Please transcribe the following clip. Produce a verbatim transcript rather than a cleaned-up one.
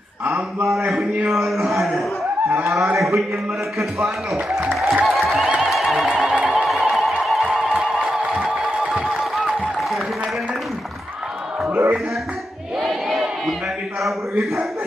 አምባ ላይ ሁኜ አየዋለሁ አለ። ተራራ ላይ ሁኜ እመለከተዋለሁ። ብቻችን አይደለንም። ጎረቤት አለ፣ ቡና የሚጠራ ጎረቤት አለ።